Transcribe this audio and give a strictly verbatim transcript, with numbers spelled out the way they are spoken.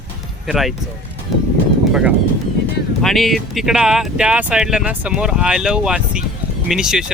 फिरायचं बघा. आणि तिकडा त्या साईडला ना समोर I love Vashi mini station.